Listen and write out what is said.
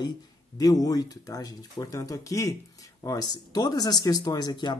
Aí deu 8, tá, gente? Portanto, aqui, ó, todas as questões aqui.